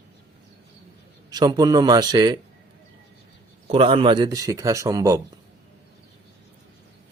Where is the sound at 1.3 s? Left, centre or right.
Centre.